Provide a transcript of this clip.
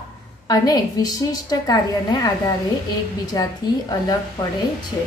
અને વિશિષ્ટ કાર્યને આધારે એકબીજાથી અલગ પડે છે.